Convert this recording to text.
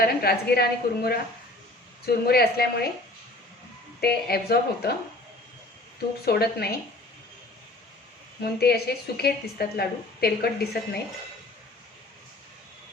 कारण राजगिरा आणि चुरमुरे असल्यामुळे ते ॲब्झॉर्ब होतं, तूप सोडत नाही, म्हणून ते असे सुखे दिसतात लाडू, तेलकट दिसत नाहीत.